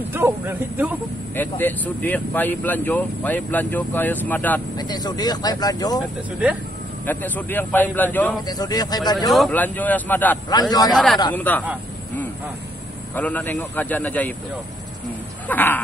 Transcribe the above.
Itu, udah itu. Etek Sudir pai belanjo, pai belanjo ke Air Semadat. Etek Sudir pai belanjo. Etek Sudir. Etek Sudir pai belanjo. Etek Sudir pai belanjo. Belanjo Air Semadat. Belanjo Air Semadat. Tunggu bentar. Kalau nak nengok kerajaan ajaib tu. Yo.